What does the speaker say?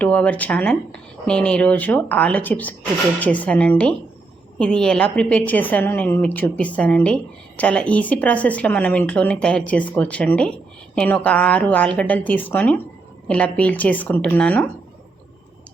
To our channel. నేను ఈరోజు ఆలు చిప్స్ ప్రిపేర్ చేశానండి. ఇది ఎలా ప్రిపేర్ చేశానో నేను మీకు చూపిస్తానండి. చాలా ఈజీ ప్రాసెస్లో మనం ఇంట్లోనే తయారు చేసుకోవచ్చండి. నేను ఒక 6 ఆలుగడ్డలు తీసుకొని ఇలా పీల్ చేసుకుంటున్నాను.